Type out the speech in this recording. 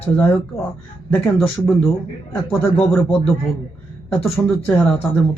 যাই হোক, দেখেন দর্শক বন্ধু, এক কথায় গোবরে পদ্ম ফুল, এত সুন্দর চেহারা, চাঁদের মতো।